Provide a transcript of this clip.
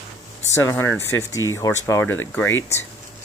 750 horsepower to the grate.